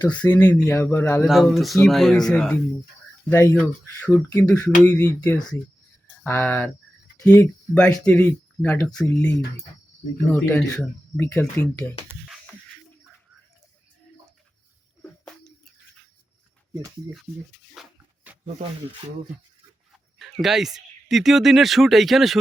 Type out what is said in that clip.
তো চেনেনি, আবার আলাদাভাবে কি পরিচয় দিব। যাই হোক, শ্যুট কিন্তু শুরুই দিতেছে, আর ঠিক 22 তারিখ নাটক চললেই, নো টেনশন, বিকাল 3টায়। গাইস, তৃতীয় দিনের শ্যুট এইখানে।